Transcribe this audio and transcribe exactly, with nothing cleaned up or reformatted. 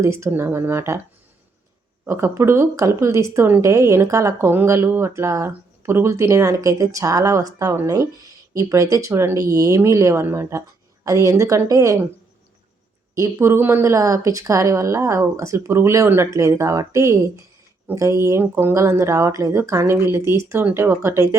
తీస్తున్నాం అనమాట. ఒకప్పుడు కలుపులు తీస్తూ ఉంటే వెనకాల కొంగలు అట్లా పురుగులు తినేదానికైతే చాలా వస్తూ ఉన్నాయి. ఇప్పుడైతే చూడండి ఏమీ లేవన్నమాట. అది ఎందుకంటే ఈ పురుగు మందుల పిచికారి వల్ల అసలు పురుగులే ఉండట్లేదు కాబట్టి ఇంకా ఏం కొంగలు రావట్లేదు. కానీ వీళ్ళు తీస్తూ ఉంటే ఒకటైతే.